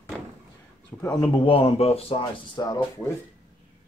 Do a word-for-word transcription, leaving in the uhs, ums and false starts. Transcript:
So we'll put it on number one on both sides to start off with.